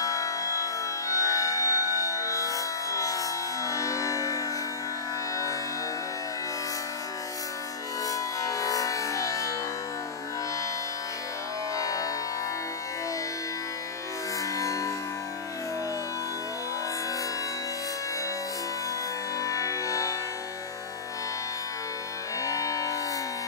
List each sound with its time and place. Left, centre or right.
0.0 s music: left
8.1 s music: left
11.7 s music: left
14.6 s music: left
19.4 s music: left
22.4 s music: left